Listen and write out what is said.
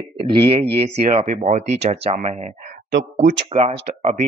लिए ये सीरियल अभी बहुत ही चर्चा में है। तो कुछ कास्ट अभी।